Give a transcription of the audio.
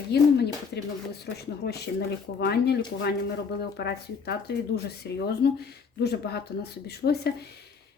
Мені потрібно було срочно гроші на лікування. Лікування ми робили операцію татові дуже серйозно, дуже багато нас обійшлося.